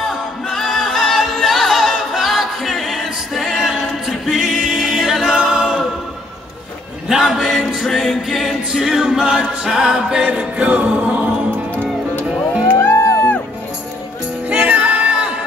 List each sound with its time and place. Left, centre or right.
0.1 s a capella: centre
4.6 s choir: centre
7.1 s music: centre; by 11.3 s right
12.9 s music: left
14.5 s music: right